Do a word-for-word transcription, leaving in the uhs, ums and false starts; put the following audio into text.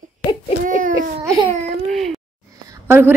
और।